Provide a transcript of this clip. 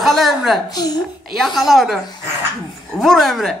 Yakala Emre. Yakala onu. Vur Emre.